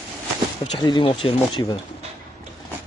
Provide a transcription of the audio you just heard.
افتح لي les motifs، ال motif هذا.